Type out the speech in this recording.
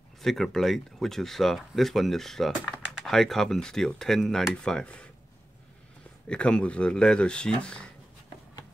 Thicker blade, which is this one is high carbon steel, 1095. It comes with a leather sheath.